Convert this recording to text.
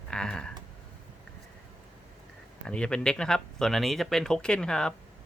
อันนี้จะเป็น deck นะครับ ส่วนอันนี้จะเป็นโทเค็นครับ